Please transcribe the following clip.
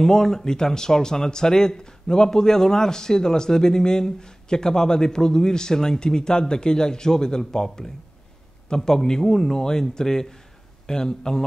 Món, ni tan sols a Natzaret, no va poder adonar-se de l'esdeveniment que acabava de produir-se en la intimitat d'aquella jove del poble. Tampoc ningú no entre en el